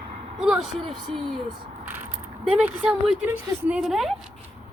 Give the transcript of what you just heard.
Ulan şerefsiz. Demek ki sen Muhittin'in çıkasın neydin he?